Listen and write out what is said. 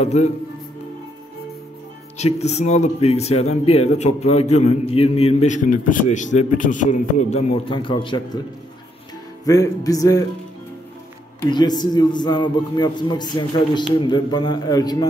Kağıdı çıktısını alıp bilgisayardan bir yerde toprağa gömün. 20-25 günlük bir süreçte bütün sorun problem ortadan kalkacaktır. Ve bize ücretsiz yıldızname bakımı yaptırmak isteyen kardeşlerim de bana Ercüment